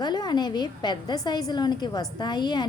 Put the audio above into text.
అనేవి పెద్ద సైజులోనికి వస్తాయి.